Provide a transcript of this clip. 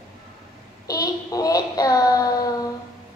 Ignitor.